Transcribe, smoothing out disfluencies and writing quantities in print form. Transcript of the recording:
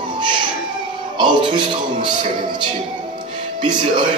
Olmuş, alt üst olmuş senin için. Bizi öyle.